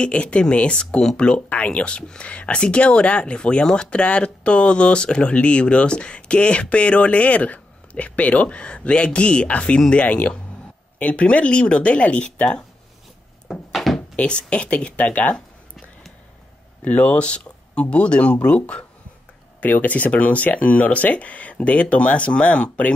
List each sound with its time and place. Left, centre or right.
0.0 s speech: left
1.5 s speech: left
13.7 s drawer open or close: centre
14.1 s speech: left
16.8 s speech: left
19.6 s speech: left